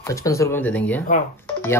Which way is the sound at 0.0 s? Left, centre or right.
Centre.